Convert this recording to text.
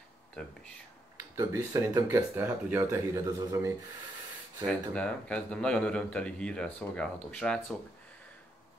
Több is. Több is, szerintem kezdte. Hát ugye a te híred az az, ami szerintem... Kezdem. Nagyon örömteli hírrel szolgálhatok, srácok.